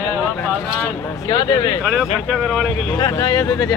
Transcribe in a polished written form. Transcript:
क्या देवे? खड़े हो खर्चा करवाने के लिए।